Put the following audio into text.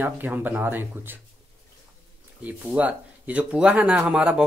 आप कि हम बना रहे हैं कुछ। ये पुआ, ये जो पुआ है ना हमारा बहुत।